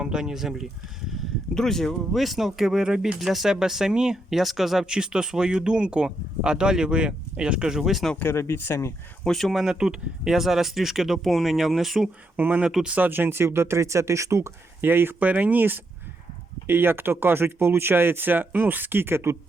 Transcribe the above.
Даній землі. Друзі, висновки ви робіть для себе самі. Я сказав чисто свою думку, а далі ви, я ж кажу, висновки робіть самі. Ось у мене тут, я зараз трішки доповнення внесу, у мене тут саджанців до 30 штук, я їх переніс. І, як то кажуть, виходить, ну скільки тут?